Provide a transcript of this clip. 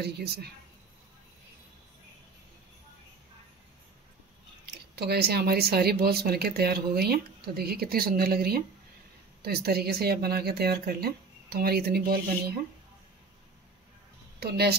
तरीके से। तो गाइस हमारी सारी बॉल्स बनके तैयार हो गई हैं। तो देखिए कितनी सुंदर लग रही हैं। तो इस तरीके से आप बना के तैयार कर लें। तो हमारी इतनी बॉल बनी है। तो नेक्स्ट।